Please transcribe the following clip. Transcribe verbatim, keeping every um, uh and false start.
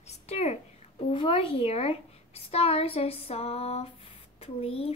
Stir. Over here, stars are softly.